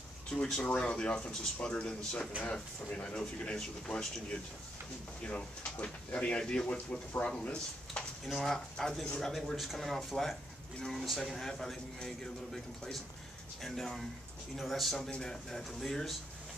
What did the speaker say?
2 weeks in a row, the offense has sputtered in the second half. I mean, I know if you could answer the question, you'd, but any idea what the problem is? You know, I think we're just coming out flat. You know, in the second half, I think we may get a little bit complacent, and you know, that's something that the leaders.